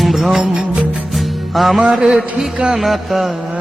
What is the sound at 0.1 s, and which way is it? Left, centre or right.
Music, centre.